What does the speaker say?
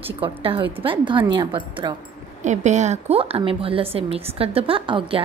କିଛି କଟା ହୋଇଥିବା ଧନିଆ ପତ୍ର। ଏବେ ଏହାକୁ ଆମେ ଭଲସେ ମିକ୍ସ କରିଦେବା ଆଉ।